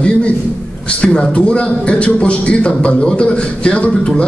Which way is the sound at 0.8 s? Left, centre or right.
Left.